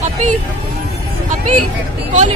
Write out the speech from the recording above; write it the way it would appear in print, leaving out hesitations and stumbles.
Appi, Appi, call.